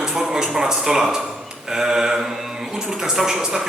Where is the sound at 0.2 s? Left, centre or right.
Centre.